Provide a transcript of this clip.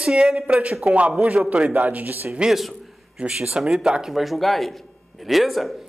Se ele praticou um abuso de autoridade de serviço, Justiça Militar que vai julgar ele, beleza?